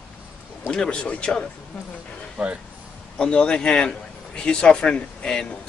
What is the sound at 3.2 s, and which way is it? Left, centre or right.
A man's voice, centre.